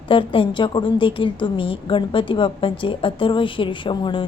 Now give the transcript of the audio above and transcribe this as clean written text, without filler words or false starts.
तर त्यांच्याकडून देखील तुम्ही गणपती बाप्पांचे अथर्वशीर्ष म्हणून.